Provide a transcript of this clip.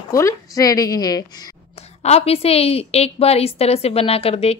बिल्कुल रेडी है। आप इसे एक बार इस तरह से बनाकर देख।